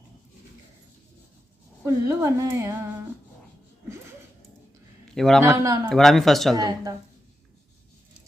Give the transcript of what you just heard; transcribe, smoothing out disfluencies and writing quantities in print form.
উল্লু বানায়া। এবার আমার নাও, নাও, নাও। এবার আমি ফার্স্ট চাল দেবো। হ্যাঁ, দাও।